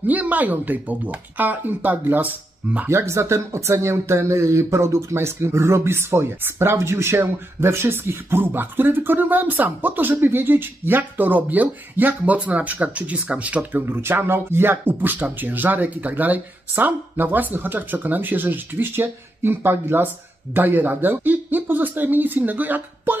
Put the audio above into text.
Nie mają tej powłoki, a Impact Glass ma. Jak zatem ocenię ten produkt MyScreen? Robi swoje. Sprawdził się we wszystkich próbach, które wykonywałem sam, po to, żeby wiedzieć, jak to robię, jak mocno na przykład przyciskam szczotkę drucianą, jak upuszczam ciężarek i tak dalej. Sam na własnych oczach przekonałem się, że rzeczywiście Impact Glass daje radę i nie pozostaje mi nic innego, jak polecić.